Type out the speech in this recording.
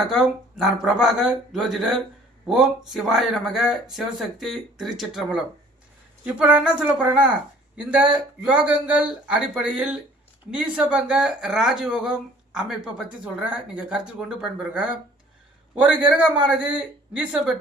வணக்கம். நான் பிரபாகர் ஜோதிடர். ஓம் சிவாய நமக. சிவசக்தி திருச்சிற்றம்பலம். இப்போ நான் என்ன சொல்ல போகிறேன்னா, இந்த யோகங்கள் அடிப்படையில் நீசபங்க ராஜயோகம் அமைப்பை பற்றி சொல்கிறேன். நீங்கள் கருத்தில் கொண்டு பயன்பெறுங்க. ஒரு கிரகமானது நீசம்.